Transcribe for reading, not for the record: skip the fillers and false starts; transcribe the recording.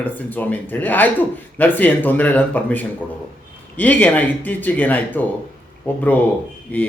ನಡೆಸ್ತೀನಿ ಸ್ವಾಮಿ ಅಂತೇಳಿ, ಆಯಿತು ನಡೆಸಿ, ಏನು ತೊಂದರೆ ಇಲ್ಲ ಅಂತ ಪರ್ಮಿಷನ್ ಕೊಡೋರು. ಇತ್ತೀಚೆಗೆ ಏನಾಯಿತು, ಒಬ್ಬರು ಈ